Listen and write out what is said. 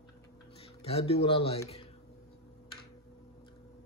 Gotta do what I like.